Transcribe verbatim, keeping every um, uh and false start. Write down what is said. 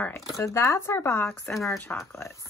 All right, so that's our box and our chocolates.